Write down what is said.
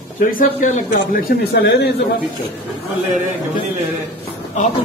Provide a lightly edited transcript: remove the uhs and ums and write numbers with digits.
शरीफ साहब, क्या लगता है, आप इलेक्शन में हिस्सा ले रहे हैं इस दफा? बिल्कुल ले रहे हैं, क्यों नहीं ले रहे? आप।